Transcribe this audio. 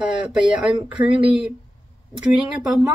But yeah, I'm currently reading about